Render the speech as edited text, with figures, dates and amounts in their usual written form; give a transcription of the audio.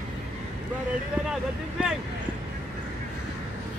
Ready रहना सचिन सिंह।